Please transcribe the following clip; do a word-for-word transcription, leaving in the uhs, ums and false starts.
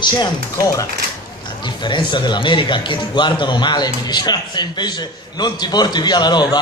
C'è ancora, a differenza dell'America che ti guardano male, mi diceva, se invece non ti porti via la roba.